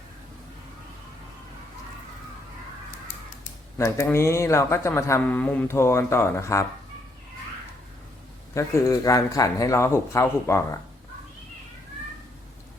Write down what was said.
หลังจากนี้เราก็จะมาทำมุมโทกันต่อนะครับ ก็คือการขันให้ล้อหุบเข้าหุบออกอ่ะ